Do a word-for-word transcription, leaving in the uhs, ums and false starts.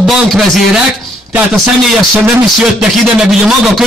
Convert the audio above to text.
Bankvezérek, tehát a személyesen nem is jöttek ide, meg ugye maga.